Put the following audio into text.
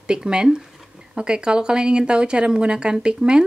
pigmen. Oke, kalau kalian ingin tahu cara menggunakan pigmen,